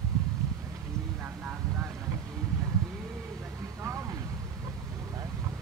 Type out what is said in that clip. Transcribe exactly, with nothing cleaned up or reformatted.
Blackie ឡើងដើមទៅហើយ Blackie Blackie Blackie កុំ។